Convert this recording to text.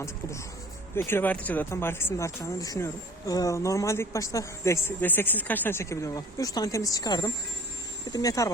Mantık budur. Ve kilo verdikçe zaten barfix'in de artacağını düşünüyorum. Normalde ilk başta desteksiz kaç tane çekebiliyorum? 3 tane temiz çıkardım. Dedim yeter.